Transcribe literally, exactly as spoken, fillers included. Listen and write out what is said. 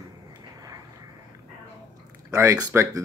I expected